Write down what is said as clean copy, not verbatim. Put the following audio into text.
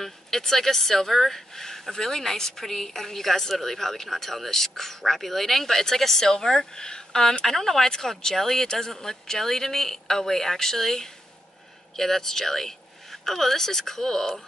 It's like a silver, a really nice, pretty, I mean, you guys literally probably cannot tell in this crappy lighting, but it's like a silver. I don't know why it's called jelly. It doesn't look jelly to me. Oh wait, actually, yeah, that's jelly. Oh, well, this is cool.